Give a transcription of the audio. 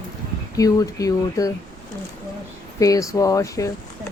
Cute cute face wash.